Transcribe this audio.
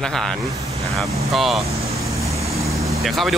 อาหารนะครับ ก็ เดี๋ยวเข้าไปดู